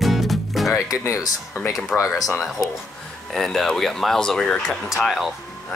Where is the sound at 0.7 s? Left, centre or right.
Left.